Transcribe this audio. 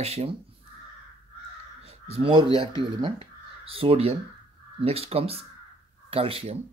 Potassium is more reactive element. Sodium, next comes calcium.